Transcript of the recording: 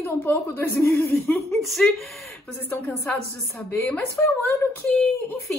Um pouco 2020, vocês estão cansados de saber, mas foi um ano que, enfim,